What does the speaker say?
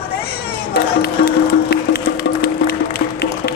でございます。